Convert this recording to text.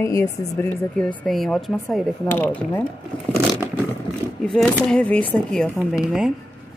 E esses brilhos aqui, eles têm ótima saída aqui na loja, né? E veio essa revista aqui, ó, também, né?